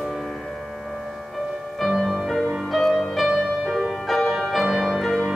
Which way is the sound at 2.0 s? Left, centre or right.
Centre.